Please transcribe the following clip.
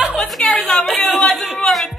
Once the camera's off, we're gonna watch the performance.